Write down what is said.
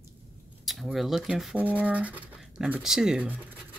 We're looking for number 2.